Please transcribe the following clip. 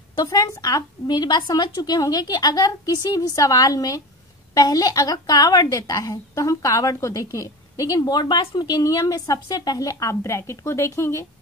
तो फ्रेंड्स, आप मेरी बात समझ चुके होंगे कि अगर किसी भी सवाल में पहले अगर का वर्ड देता है तो हम का वर्ड को देखें, लेकिन बोडमास के नियम में सबसे पहले आप ब्रैकेट को देखेंगे।